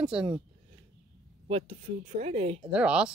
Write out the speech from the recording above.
And What the Food Friday. They're awesome.